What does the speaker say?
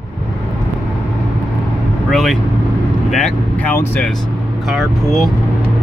Really? That counts as carpool?